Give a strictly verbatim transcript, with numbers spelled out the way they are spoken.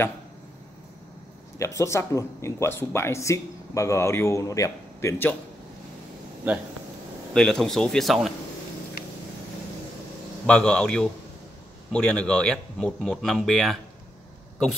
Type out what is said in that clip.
Đẹp xuất sắc luôn, những quả súp bãi xịn, ba G Audio nó đẹp tuyển chọn. Đây, đây là thông số phía sau này. ba G Audio, model là G S một một năm B A. Công